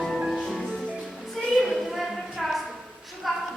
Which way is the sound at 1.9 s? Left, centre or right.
Centre.